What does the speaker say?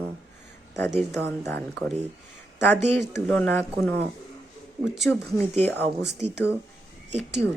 তাদের ধন দান করে, তাদের তুলনা কোনো উচ্চভূমিতে অবস্থিত একটি।